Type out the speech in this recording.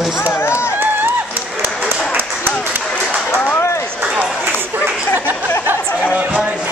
All right.